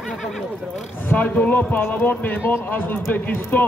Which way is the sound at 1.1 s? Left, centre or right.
Left.